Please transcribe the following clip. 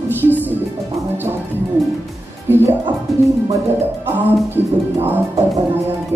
खुशी से ये बताना चाहती हूँ कि ये अपनी मदद आपकी बुनियाद पर बनाया गया।